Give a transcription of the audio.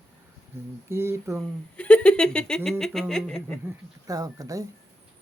Kitong, kitong, tao kaday.